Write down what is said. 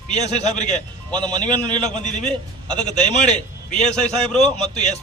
PSI ಸಾಹೇಬರಿಗೆ ಒಂದು ಮನವಿಯನ್ನು ನೀಡಲಿಕ್ಕೆ ಬಂದಿದ್ದೀವಿ. ಅದಕ್ಕೆ ದಯಮಾಡಿ PSI ಸಾಹೇಬರು ಮತ್ತು ಎಸ್.